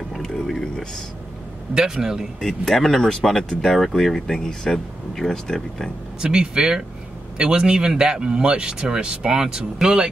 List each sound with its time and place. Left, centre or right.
0.2 s music: centre
1.7 s speech: centre
2.4 s speech: centre
3.7 s speech: centre
6.2 s speech: centre